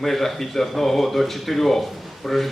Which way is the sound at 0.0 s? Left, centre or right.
Centre.